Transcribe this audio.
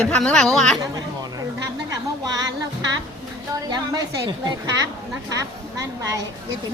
ทำตั้งแต่เมื่อวาน ตื่นทำตั้งแต่เมื่อวานแล้วครับ ยังไม่เสร็จเลยครับนะครับ นั่นไปยายติ๋ม.